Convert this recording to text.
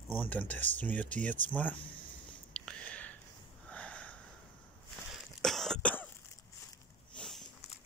Und dann testen wir die jetzt mal.